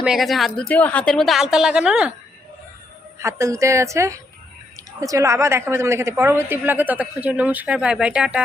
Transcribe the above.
মেয়ে গেছে হাত ধুতে, ও হাতের মধ্যে আলতা লাগানো না, হাতটা ধুতে গেছে। তো চলো আবার দেখাবো তোমাদের সাথে পরবর্তী ব্লগে। ততক্ষণ জন্য নমস্কার, bye bye, tata.